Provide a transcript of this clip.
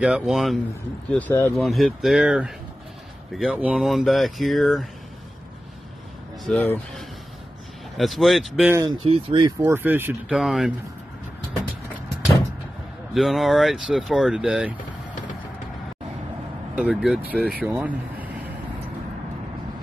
Got one, just had one hit there. I got one on back here. So that's the way it's been, 2, 3, 4 fish at a time. Doing all right so far today. Another good fish on.